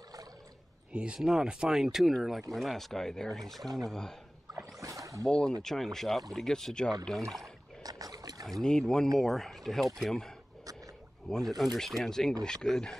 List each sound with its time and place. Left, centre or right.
0.9 s speech: centre
4.7 s rowboat: right
5.2 s speech: centre
7.8 s boat: right
8.5 s speech: centre